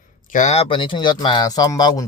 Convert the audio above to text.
ครับวันนี้ช่างยศมาซ่อมเบ้ากุญ